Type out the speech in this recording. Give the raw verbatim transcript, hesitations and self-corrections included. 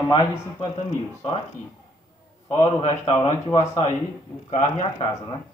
Mais de cinquenta mil, só aqui. Fora o restaurante, o açaí, o carro e a casa, né?